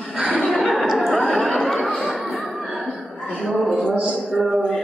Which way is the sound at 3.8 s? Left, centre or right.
Right.